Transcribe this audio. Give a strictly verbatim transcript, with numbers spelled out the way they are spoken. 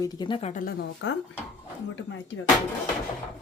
ഇരിക്കുന്ന കടല നോക്കാം. ഇങ്ങോട്ട് മാറ്റി വെക്കാം.